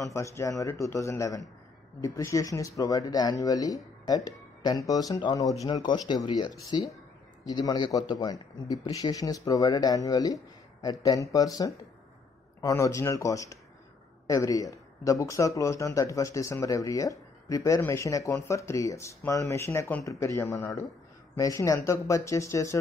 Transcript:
On 1st January 2011. Depreciation is provided annually at 10% on original cost every year. See, ఇది మనకి కొత్త point. Depreciation is provided annually at 10% on original cost every year. The books are closed on 31st December every year. Prepare machine account for 3 years. మనల్ని machine account prepare చేయమన్నాడు. Machine ఎంతకు purchase చేశాడు?